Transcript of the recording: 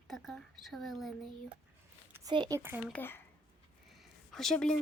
Така шевелиною. Це ікринки. Хоча, блін,